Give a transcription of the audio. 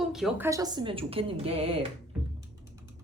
기억하셨으면 좋겠는 게.